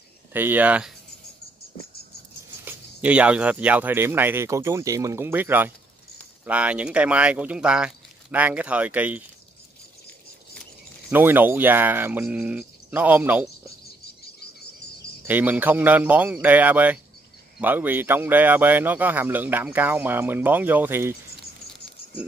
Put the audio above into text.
Thì như vào thời điểm này thì cô chú anh chị mình cũng biết rồi, là những cây mai của chúng ta đang cái thời kỳ nuôi nụ và nó ôm nụ, thì mình không nên bón DAP, bởi vì trong DAP nó có hàm lượng đạm cao mà mình bón vô thì